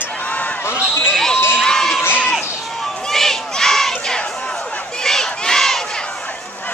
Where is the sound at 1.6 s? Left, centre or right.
Centre.